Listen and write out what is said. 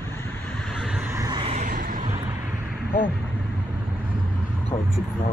Oh.